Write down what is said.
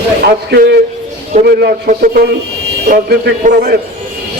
আজকে কুমিল্লার সচেতন রাজনৈতিক ফোরামের।